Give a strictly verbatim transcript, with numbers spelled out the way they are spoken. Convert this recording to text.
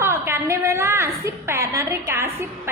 พ้อกันในเวลา สิบแปดนาฬิกา